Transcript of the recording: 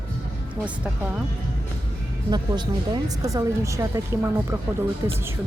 Ось така. На кожний день, сказали дівчата, які мимо проходили, 1000.